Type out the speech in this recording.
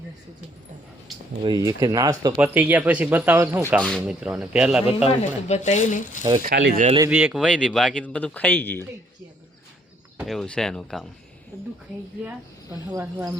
હવે એક નાસ્તો પતી ગયા પછી બતાવો તો શું કામનું મિત્રોને? પહેલા બતાવવું પડે. બતાવ્યું નહીં. હવે ખાલી જલેબી એક વહી દી, બાકી તો બધું ખાઈ ગઈ. ખાઈ ગયા. એવું છે એનું કામ. બધું ખાઈ ગયા, પણ હવાર હવાર.